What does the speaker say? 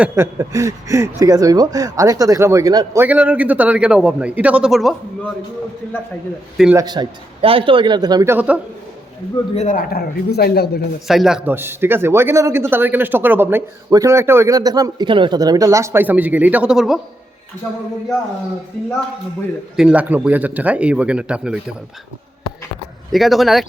ঠিক আছে, হইব। আরেকটা দেখলাম ওয়েগেনার। ওয়েগেনারের কিন্তু তার কেন অভাব নাই। এটা কত পড়বো? এগুলো 3,60,000। 3,60,000। আরেকটা ওয়েগেনার দেখলাম, এটা কত? এগুলো 2018, এগুলো 4,10,000। 4,10,000, ঠিক আছে। ওয়েগেনারও কিন্তু তার এখানে স্টকের অভাব নাই। ওইখানেও একটা ওয়েগেনার দেখলাম, এখানেও একটা দেখলাম। এটা লাস্ট প্রাইস আমি জিজ্ঞেস, এটা কত পড়বো? এটা পড়বো গিয়া 3,90,000। 3,90,000 টাকায় এই ওয়েগেনারটা আপনি লইতে পারবা। এখানে তখন আরেকটা।